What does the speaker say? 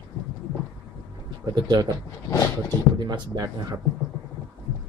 ก็จะเจอกับโคจิออปติมัสแบล็กนะครับ